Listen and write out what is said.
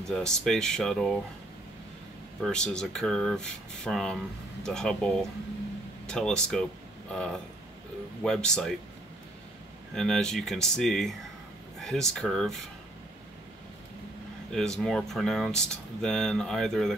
The space shuttle versus a curve from the Hubble telescope website. And as you can see, his curve is more pronounced than either of the